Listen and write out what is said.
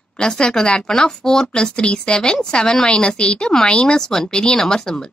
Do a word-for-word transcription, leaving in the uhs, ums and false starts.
Plus இருக்கிறத add பண்ணால் four plus three seven, seven minus eight minus one, பெரிய number simple.